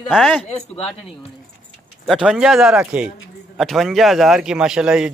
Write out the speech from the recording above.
हैं? 58,000 आखे, 58,000 की माशाल्लाह ये।